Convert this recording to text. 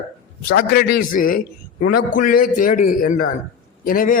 Socrates உனக்குள்ளே தேடு என்றான். எனவே.